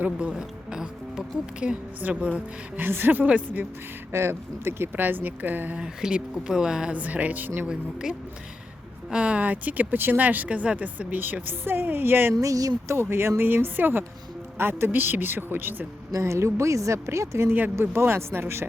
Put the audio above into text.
Робила покупки, зробила собі такий праздник, хліб купила з гречневої муки. А тільки починаєш казати собі, що все, я не їм того, я не їм всього, а тобі ще більше хочеться. Любий запрет, він якби баланс нарушає.